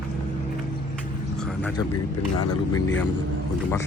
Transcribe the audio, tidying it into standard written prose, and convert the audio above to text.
น่าจะมีเป็นงานอลูมิเนียมคุณธมัส